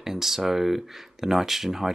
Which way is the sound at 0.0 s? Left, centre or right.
Centre.